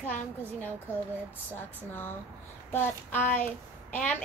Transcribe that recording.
Come because, you know, COVID sucks and all. But I am.